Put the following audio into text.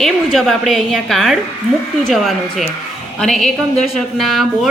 એ મુજબ આપણે અહીંયા કાર્ડ મૂકતું જવાનું છે અને એકમ દશકના બોર્ડ.